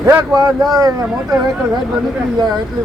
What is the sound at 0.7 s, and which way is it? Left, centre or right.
Speech, right.